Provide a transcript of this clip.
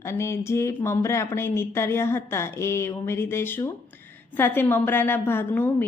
અને જે મમરા આપણે નિતાર્યા હતા એ ઉમેરી દઈશું. સાથે મમરાના ભાગનું.